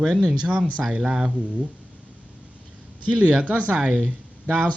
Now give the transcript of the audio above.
เว้นหนึ่งช่องใส่ราหู ที่เหลือก็ใส่ดาว